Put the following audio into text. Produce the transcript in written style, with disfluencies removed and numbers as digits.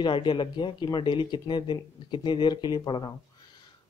Idea लग गया कि मैं डेली कितनी देर के लिए पढ़ रहा हूँ।